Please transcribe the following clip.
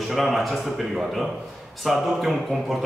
În această perioadă, să adopte un comportament.